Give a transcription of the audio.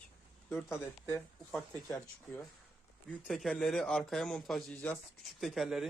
4 adet de ufak teker çıkıyor. Büyük tekerleri arkaya montajlayacağız. Küçük tekerleri